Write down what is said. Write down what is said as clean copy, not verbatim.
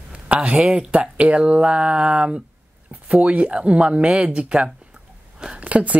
A Herta, ela foi uma médica, quer dizer,